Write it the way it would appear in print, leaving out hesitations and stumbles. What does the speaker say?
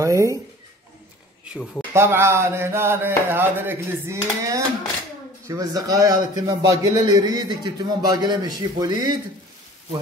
شوفوا طبعا هنا هذا الأكل الزين. شوف أصدقائي، هذا التمن باقله، اللي يريد يكتب تمن باقله من شيف وليد.